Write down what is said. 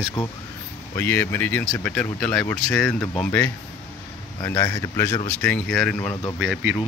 इसको। और ये meridian से better hotel I would say in the Bombay, and I had pleasure of staying here in one of the VIP room.